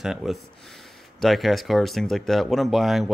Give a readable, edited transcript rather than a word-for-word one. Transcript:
With diecast cars, things like that. What I'm buying, what